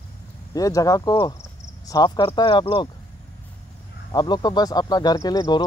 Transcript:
ये जगह को साफ करता है आप लोग? आप लोग तो बस अपना घर के लिए गोरू।